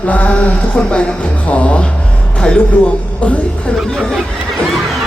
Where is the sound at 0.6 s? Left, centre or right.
Left.